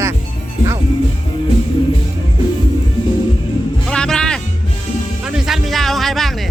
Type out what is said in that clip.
เอา อะไร อะไร มันมีสั้นมียาวของใครบ้างเนี่ย